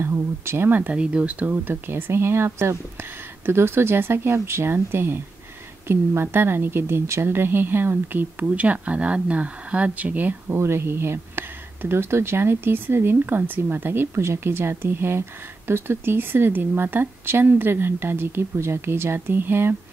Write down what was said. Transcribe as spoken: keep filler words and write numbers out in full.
हो। जय माता दी दोस्तों। तो कैसे हैं आप सब? तो दोस्तों जैसा कि आप जानते हैं कि माता रानी के दिन चल रहे हैं, उनकी पूजा आराधना हर जगह हो रही है। तो दोस्तों जाने तीसरे दिन कौन सी माता की पूजा की जाती है। दोस्तों तीसरे दिन माता चंद्रघंटा जी की पूजा की जाती है।